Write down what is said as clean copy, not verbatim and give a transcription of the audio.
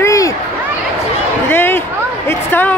Today, it's Tunnel.